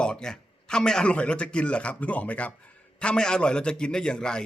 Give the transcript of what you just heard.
อดไงถ้าไม่อร่อยเราจะกินเหรอครับนึกออกไหมครับ ถ้าไม่อร่อยเราจะกินได้อย่างไร